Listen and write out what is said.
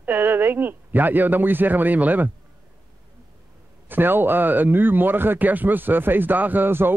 Dat weet ik niet. Ja, dan moet je zeggen wanneer je hem wil hebben. Snel, nu, morgen, Kerstmis, feestdagen, zo.